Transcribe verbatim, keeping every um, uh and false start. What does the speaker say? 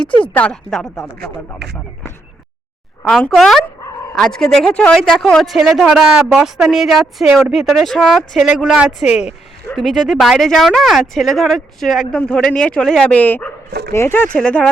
দাঁড়া দাঁড়া দাঁড়া দাঁড়া দাঁড়া দাঁড়া। অঙ্কন, আজকে দেখেছো? ওই দেখো ছেলে ধরা বস্তা নিয়ে যাচ্ছে, ওর ভেতরে সব ছেলেগুলো আছে। তুমি যদি বাইরে যাও না, ছেলে ধরা একদম ধরে নিয়ে চলে যাবে। দেখেছো ছেলে ধরা?